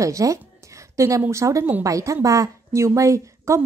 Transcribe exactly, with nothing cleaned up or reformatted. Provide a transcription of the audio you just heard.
Trời rét. Từ ngày mùng sáu đến mùng bảy tháng ba, nhiều mây, có.